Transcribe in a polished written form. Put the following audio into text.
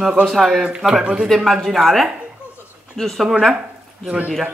Una cosa che, vabbè, potete immaginare. Giusto, amore? Devo dire.